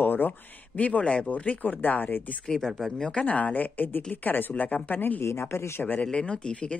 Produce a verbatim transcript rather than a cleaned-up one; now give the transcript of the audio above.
Vi volevo ricordare di iscrivervi al mio canale e di cliccare sulla campanellina per ricevere le notifiche.